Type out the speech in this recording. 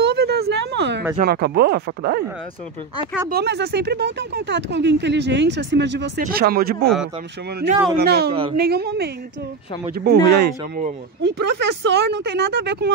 Dúvidas, né, amor? Mas já não acabou a faculdade? É, você não Acabou, mas é sempre bom ter um contato com alguém inteligente acima de você. Te chamou de burro? Ela tá me chamando de burro na minha cara. Não, nenhum momento. Chamou de burro, e aí? Chamou, amor. Um professor não tem nada a ver com um